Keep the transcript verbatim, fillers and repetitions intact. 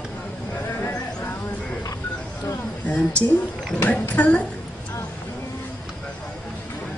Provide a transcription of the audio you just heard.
Empty, red color.